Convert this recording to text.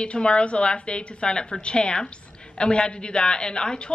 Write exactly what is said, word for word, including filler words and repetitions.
Tomorrow's the last day to sign up for Champs, and we had to do that. And I told